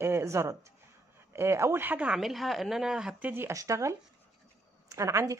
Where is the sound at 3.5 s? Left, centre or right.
Right.